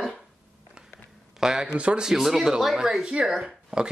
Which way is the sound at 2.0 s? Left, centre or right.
Centre.